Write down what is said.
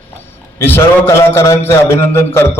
मी सर्व कलाकारांचे अभिनंदन करतो.